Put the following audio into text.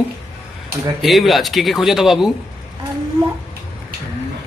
ए विराज, के के खोजत बाबू? अम्मा।